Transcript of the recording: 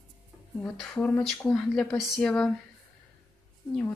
Вот формочку для посева. И вот.